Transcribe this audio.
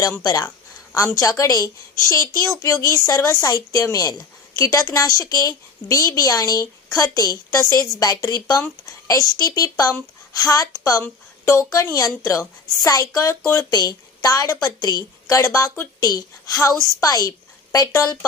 परंपरा. आमच्याकडे शेती उपयोगी सर्व साहित्य मिळेल. कीटकनाशके, बी बियाणे, खते तसेच battery pump, HTP pump, हात पंप, टोकन यंत्र, सायकल कोळपे, ताडपत्री, कडबाकुट्टी, house pipe, petrol.